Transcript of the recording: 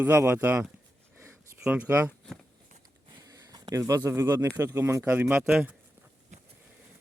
Ta sprzączka. Jest bardzo wygodny, w środku mam karimatę.